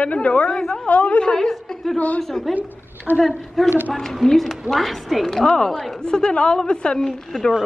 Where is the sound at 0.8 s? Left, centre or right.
Left.